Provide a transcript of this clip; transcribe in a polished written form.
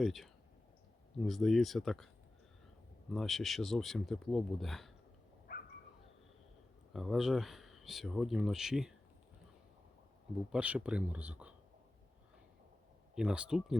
Здається, так, наче ще зовсім тепло буде. Але же сьогодні вночі був перший приморозок. І наступні.